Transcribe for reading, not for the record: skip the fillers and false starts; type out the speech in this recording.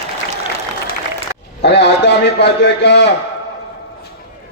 आणि आता आम्ही पाहतोय का?